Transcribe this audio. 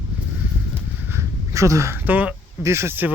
Що то в більшості.